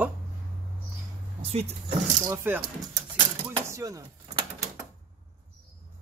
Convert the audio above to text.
Ensuite, ce qu'on va faire, c'est qu'on positionne.